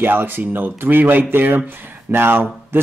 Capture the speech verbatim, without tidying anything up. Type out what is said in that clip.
Galaxy Note three right there. Now, this